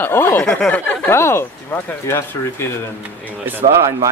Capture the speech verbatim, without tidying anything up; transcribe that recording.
Oh, wow. You have to repeat it in English. Es war einmal.